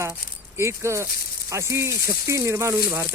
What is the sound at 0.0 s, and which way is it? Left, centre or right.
Speech, right.